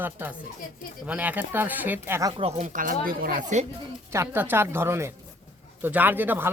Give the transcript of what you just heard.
কালারটা আছে, মানে এক একটার শেড এক এক রকম কালার দিয়ে করা আছে, চারটা চার ধরনের। তো যার যেটা ভালো।